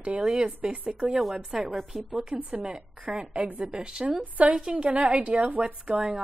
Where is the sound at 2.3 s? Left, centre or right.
Right.